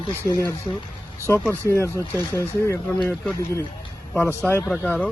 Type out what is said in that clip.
Seniors, super seniors వచ్చేసేసి intermediate, degree వాళ్ళ స్థాయి ప్రకారం.